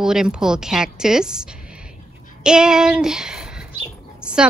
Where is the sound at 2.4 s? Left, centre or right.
Centre.